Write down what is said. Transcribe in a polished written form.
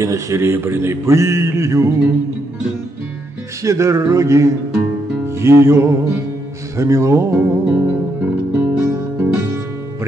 Серебряной пылью все дороги ее замело.